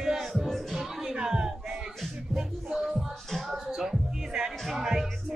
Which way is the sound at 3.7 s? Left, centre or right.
Centre.